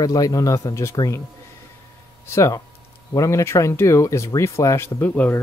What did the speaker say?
Red light, no nothing, just green. So, what I'm going to try and do is reflash the bootloader